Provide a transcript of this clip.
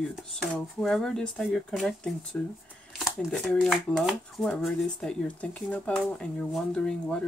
So whoever it is that you're connecting to in the area of love, whoever it is that you're thinking about and you're wondering what